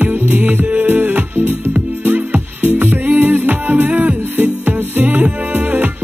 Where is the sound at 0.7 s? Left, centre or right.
Right.